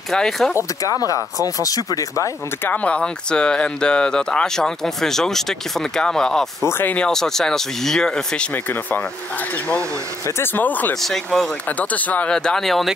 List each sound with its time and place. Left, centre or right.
0.1 s speech: centre
0.6 s speech: left
2.6 s speech: left
6.6 s speech: left
7.0 s speech: centre
10.4 s speech: left
12.3 s speech: centre